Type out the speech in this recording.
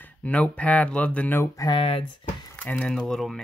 Notepad, love the notepads. And then the little